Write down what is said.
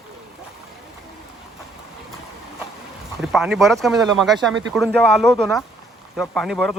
तरी पाणी बरंच कमी झालं. मगाशी आम्ही तिकडून जेव्हा आलो होतो ना, तेव्हा पाणी बरंच.